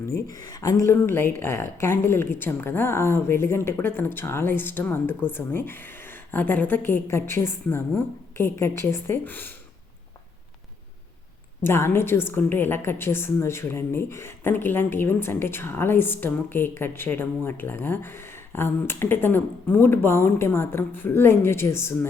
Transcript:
అందులోనూ light candle వెలిగించాం కదా, ఆ వెలుగంటే కూడా తనకు చాలా ఇష్టం, అందుకోసమే. ఆ తర్వాత కేక్ కట్ చేస్తున్నాము. కేక్ కట్ చేస్తే దాన్నే చూసుకుంటూ ఎలా కట్ చేస్తుందో చూడండి. తనకి ఇలాంటి ఈవెంట్స్ అంటే చాలా ఇష్టము, కేక్ కట్ చేయడము అట్లాగా. అంటే తన మూడ్ బాగుంటే మాత్రం ఫుల్ ఎంజాయ్ చేస్తుంది.